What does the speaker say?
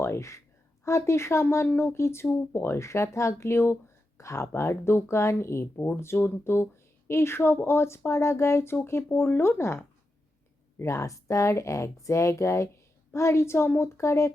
বয়স, হাতে সামান্য কিছু পয়সা থাকলেও খাবার দোকান এ পর্যন্ত এসব অজপাড়াগাঁয়ে চোখে পড়ল না। রাস্তার এক জায়গায় ভারী চমৎকার।